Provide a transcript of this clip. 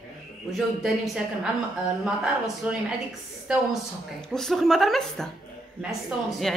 وجاو داني مساكن مع المطار، وصلوني مع ديك 6:30 هكاك. وصلوك المطار مع 6؟ مع 6:30. يعني.